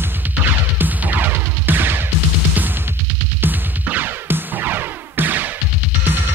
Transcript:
(no speech)